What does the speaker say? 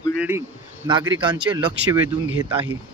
Building नागरिकांचे लक्ष वेधून घेत आहे.